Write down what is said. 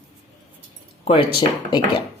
കുഴച്ച് വയ്ക്കാം.